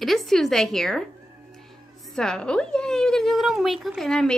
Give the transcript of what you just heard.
It is Tuesday here. So, yay, we're gonna do a little makeup, and I made